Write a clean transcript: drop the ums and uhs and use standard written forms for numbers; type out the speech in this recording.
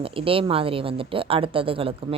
இதே மாதிரி வந்துட்டு அடுத்ததுகளுக்குமே.